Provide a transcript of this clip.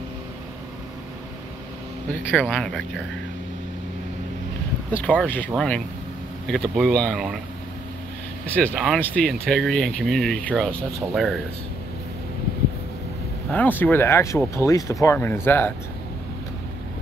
Look at Carolina back there. This car is just running. They got the blue line on it. It says honesty, integrity, and community trust. That's hilarious. I don't see where the actual police department is at.